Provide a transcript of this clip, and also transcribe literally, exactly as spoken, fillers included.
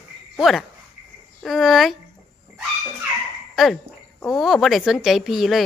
พูดอ่ะ เอ้ย เอิ้นโอ้บ่ได้สนใจพี่เลย